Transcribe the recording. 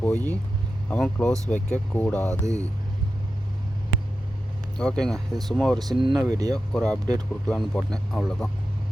போய் அவன் க்ளோஸ் வைக்கக்கூடாது. ஓகேங்க, இது சும்மா ஒரு சின்ன வீடியோ, ஒரு அப்டேட் கொடுக்கலான்னு போட்டேன், அவ்வளோதான்.